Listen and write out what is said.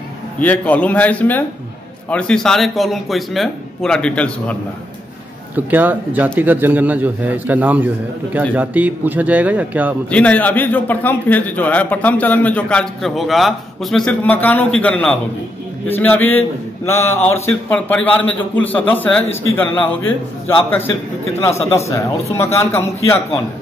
ये कॉलम है इसमें, और इसी सारे कॉलम को इसमें पूरा डिटेल्स भरना है। तो क्या जातिगत जनगणना जो है, इसका नाम जो है, तो क्या जाति पूछा जाएगा या क्या मतलब? जी नहीं, अभी जो प्रथम फेज जो है, प्रथम चरण में जो कार्यक्रम होगा उसमें सिर्फ मकानों की गणना होगी। इसमें अभी ना, और सिर्फ परिवार में जो कुल सदस्य है इसकी गणना होगी, जो आपका सिर्फ कितना सदस्य है और उस मकान का मुखिया कौन है।